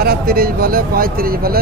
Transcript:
30 বলে, 35 বলে।